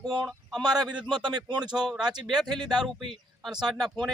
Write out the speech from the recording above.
કોણ? અમારા વિરુદ્ધમાં તમે કોણ છો? રાચી બે થેલી દારૂ પી અને સાંજના ફોને.